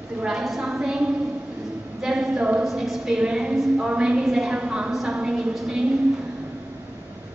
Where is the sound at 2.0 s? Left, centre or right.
Centre.